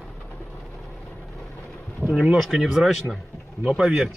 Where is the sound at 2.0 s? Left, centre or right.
Right.